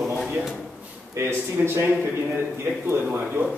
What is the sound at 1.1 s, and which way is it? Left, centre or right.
Speech, right.